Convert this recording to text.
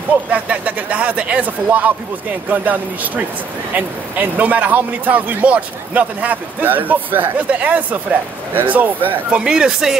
Book that has the answer for why our people is getting gunned down in these streets. And no matter how many times we march, nothing happens. This is the book. This is the answer for that. So for me to sit here